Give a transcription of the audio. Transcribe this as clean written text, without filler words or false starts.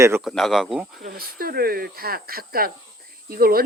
나가고. 그러면 수도를 다 각각 이걸.